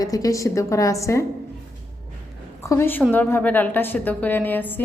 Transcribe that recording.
থেকে সিদ্ধ করা আছে। খুবই সুন্দরভাবে ডালটা সিদ্ধ করে নিয়েছি।